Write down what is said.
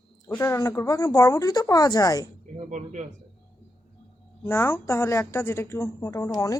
ওটা রান্না করবো। এখন বরবটি তো পাওয়া যায়। এখানে বরবটি আছে। নাও তাহলে একটা, যেটা একটু মোটামুটি অনেক।